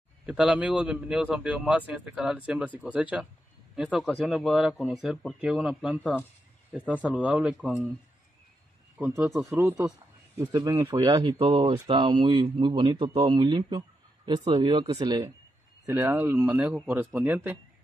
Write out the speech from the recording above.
¿Qué tal, amigos? Bienvenidos a un video más en este canal de Siembras y Cosecha. En esta ocasión les voy a dar a conocer por qué una planta está saludable con todos estos frutos. Y ustedes ven el follaje y todo está muy, muy bonito, todo muy limpio. Esto debido a que se le da el manejo correspondiente.